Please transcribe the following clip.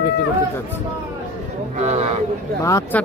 বিক্রি করতে চাচ্ছে। বাচ্চা।